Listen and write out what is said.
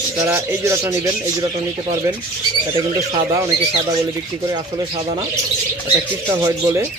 যারা এই জোড়াটা নেবেন এই জোড়াটা নিতে পারবেন। এটা কিন্তু সাদা, অনেকে সাদা বলে বিক্রি করে, আসলে সাদা না, এটা ক্রিস্টাল হোয়াইট বলে।